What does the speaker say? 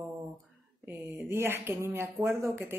días que ni me acuerdo que tengo.